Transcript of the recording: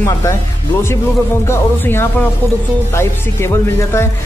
मारता है, glossy blue पे फोन का। और दोस्तों यहाँ पर आपको दोस्तों टाइप सी केबल मिल जाता है।